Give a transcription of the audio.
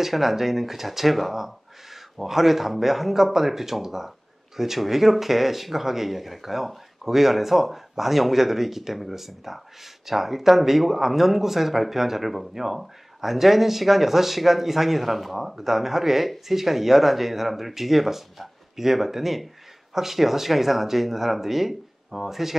시간 앉아있는 그 자체가 하루에 담배 한 갑반을 필 정도다. 도대체 왜 그렇게 심각하게 이야기를 할까요? 거기에 관해서 많은 연구자들이 있기 때문에 그렇습니다. 자, 일단 미국 암연구소에서 발표한 자료를 보면요. 앉아있는 시간 6시간 이상인 사람과 그 다음에 하루에 3시간 이하로 앉아있는 사람들을 비교해 봤습니다. 비교해 봤더니 확실히 6시간 이상 앉아있는 사람들이 3시간